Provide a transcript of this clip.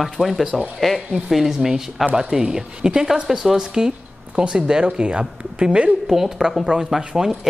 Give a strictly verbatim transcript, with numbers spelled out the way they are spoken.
Smartphone, pessoal, é infelizmente a bateria. E tem aquelas pessoas que consideram que o primeiro ponto para comprar um smartphone.